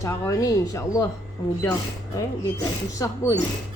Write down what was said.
Cara ni insya-Allah mudah, dia tak susah pun.